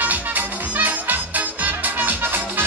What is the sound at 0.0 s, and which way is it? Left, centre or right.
Music, right.